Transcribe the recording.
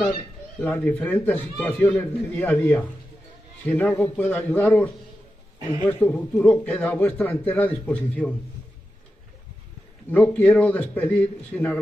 Las diferentes situaciones de día a día. Si en algo puedo ayudaros en vuestro futuro, queda a vuestra entera disposición. No quiero despedir sin agradecer.